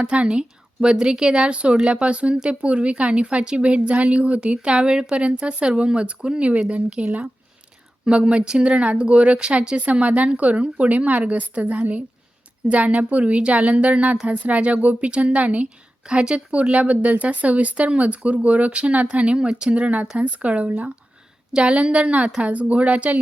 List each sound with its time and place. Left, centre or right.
0.0 s a woman's voice: right
8.0 s a woman's voice: centre